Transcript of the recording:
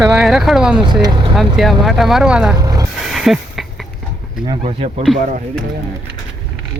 હવે અહીંયા રખડવાનું છે, આમથી આમ આટા મારવાના. પરબારો.